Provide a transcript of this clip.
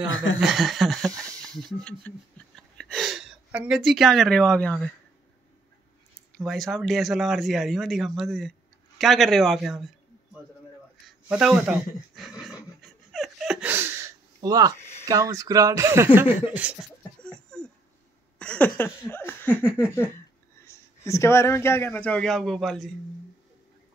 यहाँ पे? अंगद जी क्या कर रहे हो आप यहाँ पे? भाई साहब DSLR सी आ रही है, मैं दिखाऊंगा तुझे। क्या कर रहे हो आप यहाँ पे, बताओ बताओ। वाह क्या मुस्कुराहट। इसके बारे में क्या कहना चाहोगे आप गोपाल जी?